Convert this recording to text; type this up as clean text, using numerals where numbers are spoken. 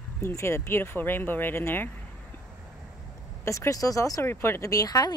You can see the beautiful rainbow right in there. This crystal is also reported to be highly